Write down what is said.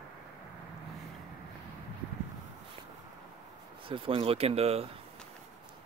C'est pour une requin de.